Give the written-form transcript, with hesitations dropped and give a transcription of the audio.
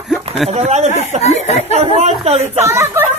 Salah.